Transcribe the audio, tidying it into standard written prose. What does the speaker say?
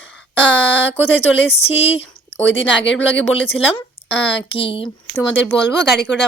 কোথায় চলে এসেছি ওই দিন আগের ব্লগে বলেছিলাম কি তোমাদের বলবো, গাড়ি করে।